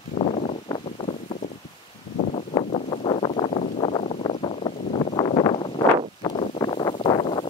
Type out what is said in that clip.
(no speech)